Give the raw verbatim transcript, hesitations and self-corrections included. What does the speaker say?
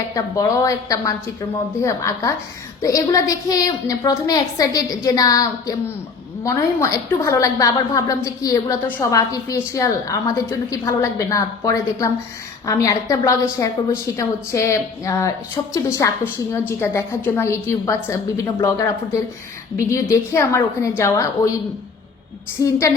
একটা বড় একটা মানচিত্রের মধ্যে আঁকা। তো এগুলা দেখে প্রথমে এক্সাইটেড যে না, মনে হয় একটু ভালো লাগবে। আবার ভাবলাম যে কি, এগুলো তো সব আর্টিফিশিয়াল, আমাদের জন্য কি ভালো লাগবে না? পরে দেখলাম, আমি আরেকটা ব্লগে শেয়ার করবো, সেটা হচ্ছে সবচেয়ে বেশি আকর্ষণীয়, যেটা দেখার জন্য ইউটিউব বা বিভিন্ন ব্লগার আপুদের ভিডিও দেখে আমার ওখানে যাওয়া, ওই সিনটা।